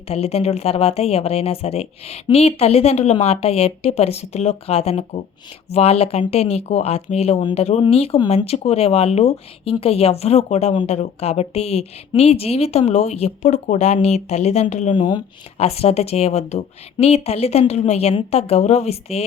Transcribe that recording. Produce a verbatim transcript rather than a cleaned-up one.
తల్లిదండ్రుల తర్వాత ఎవరైనా సరే. నీ తల్లిదండ్రుల మాట ఎట్టి పరిస్థితుల్లో కాదనకు. వాళ్ళకంటే నీకు ఆత్మీయులు ఉండరు, నీకు మంచి కోరే వాళ్ళు ఇంకా ఎవ్వరూ కూడా ఉండరు. కాబట్టి నీ జీవితంలో ఎప్పుడు కూడా నీ తల్లిదండ్రులను అశ్రద్ధ చేయవద్దు. నీ తల్లిదండ్రులను ఎంత గౌరవిస్తే.